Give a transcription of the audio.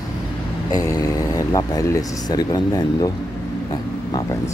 E la pelle si sta riprendendo? Ma penso.